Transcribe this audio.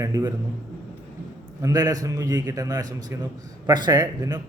വേണ്ടി വരുന്നു. എന്തായാലും ആ സിനിമ വിജയിക്കട്ടെ എന്ന് ആശംസിക്കുന്നു. പക്ഷേ ഇതിന്